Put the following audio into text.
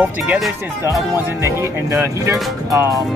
Both together since the other one's in the heater.